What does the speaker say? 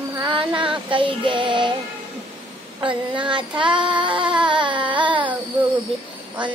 ಬ್ರಹ್ಮನ ಕೈಗೆ ಒನ್ನಾಥ ಗುಬಿ.